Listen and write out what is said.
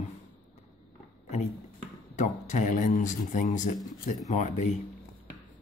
Any dock tail ends and things that might be.